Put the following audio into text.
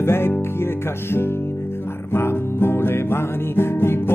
Vecchie cascine, armammo le mani di.